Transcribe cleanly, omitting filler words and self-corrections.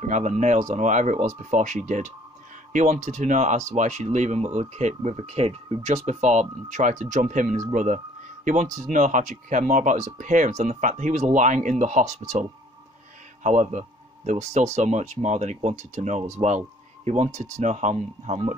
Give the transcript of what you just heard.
Have her nails done or whatever it was before she did. He wanted to know as to why she'd leave him with a kid who just before tried to jump him and his brother. He wanted to know how she could care more about his appearance than the fact that he was lying in the hospital. However, there was still so much more than he wanted to know as well. He wanted to know how much.